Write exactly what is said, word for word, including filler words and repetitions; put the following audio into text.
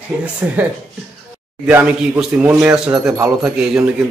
ঠিক আছে। দিয়ে আমি কি করছি, মন মেজাজটা যাতে ভালো থাকে এই জন্য কিন্তু।